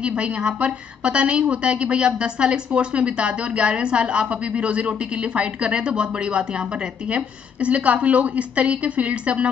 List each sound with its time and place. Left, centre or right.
0.0 s a woman's voice: right